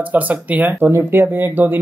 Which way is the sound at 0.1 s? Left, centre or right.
Centre.